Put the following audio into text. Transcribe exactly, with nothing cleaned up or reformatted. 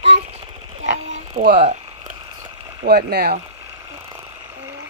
What? What now?